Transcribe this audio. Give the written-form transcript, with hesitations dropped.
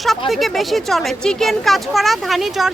সব থেকে বেশি চলে চিকেন কাজ করা ধানি।